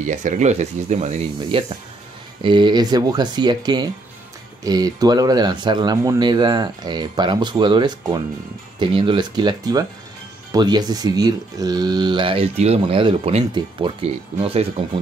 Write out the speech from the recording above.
Ya se arregló, ese sí es de manera inmediata. Ese bug hacía que tú a la hora de lanzar la moneda para ambos jugadores, teniendo la skill activa, podías decidir el tiro de moneda del oponente, porque no sé, se confundió.